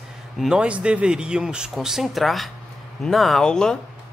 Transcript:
Nós deveríamos concentrar na aula.